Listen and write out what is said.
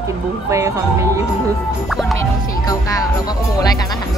กินบุฟเฟ่ต์ครั้งนี้ คนเมนู499แล้วก็โอ้โหรายการอาหาร